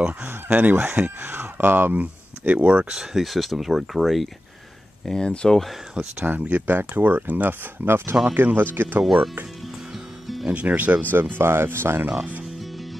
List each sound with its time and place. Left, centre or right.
0.5 s speech: right
2.9 s speech: centre
5.0 s speech: centre
5.5 s speech: centre
6.2 s speech: right
7.8 s speech: right
9.0 s speech: centre
9.9 s music: centre
10.4 s speech: right
12.5 s music: centre